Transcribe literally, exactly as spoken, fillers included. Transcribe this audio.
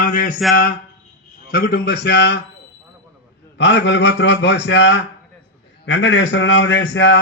నామధేయస్య సకుటుంబస్య Palakollu గోత్రోద్భవస్య Venkateswara నామధేయస్య.